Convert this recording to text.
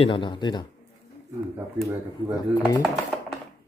နီၤ. တၢ်ဖှံဝဲ တၢ်ဖှံဝဲ.